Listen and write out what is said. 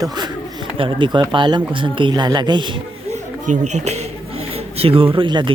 Pero di ko pa alam kung saan ko ilalagay yung egg. Siguro ilagay.